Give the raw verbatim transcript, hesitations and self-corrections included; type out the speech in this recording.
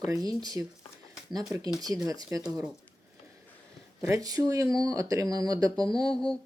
Українців наприкінці двадцять п'ятого року. Працюємо, отримуємо допомогу.